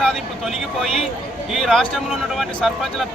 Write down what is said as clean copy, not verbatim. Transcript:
సాధింపు తొలగిపోయి ఈ రాష్ట్రంలో ఉన్నటువంటి సర్పంచ్ల.